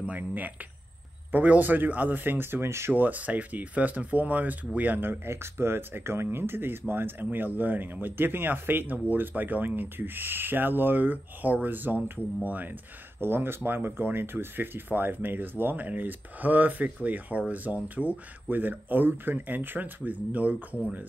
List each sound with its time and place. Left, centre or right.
0.0 s speech: right
2.9 s speech: right
13.2 s speech: right